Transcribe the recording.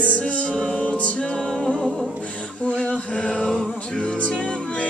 Mistletoe will help to.